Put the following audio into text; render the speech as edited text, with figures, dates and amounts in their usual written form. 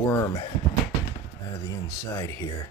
Worm out of the inside here.